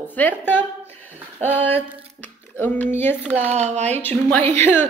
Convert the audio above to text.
Ofertă. Îmi ies la aici numai.